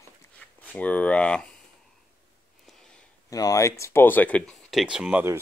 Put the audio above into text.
We're, you know, I suppose I could take some